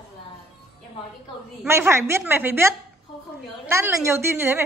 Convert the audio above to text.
Là em nói cái câu gì? Mày phải biết, mày phải biết. Không, không nhớ. Đã là nhiều team như thế mày.